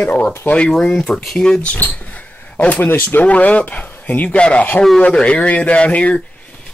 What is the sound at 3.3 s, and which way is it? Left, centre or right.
Speech, left.